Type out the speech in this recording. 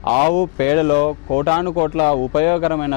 ఆవు పేడలో కోటాను కోట్ల ఉపయోగకరమైన